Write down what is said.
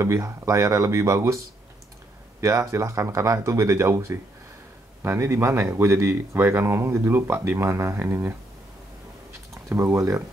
layarnya lebih bagus, ya silahkan, karena itu beda jauh sih. Nah ini di mana ya? Gue jadi kebanyakan ngomong jadi lupa di mana ininya. Coba gue lihat.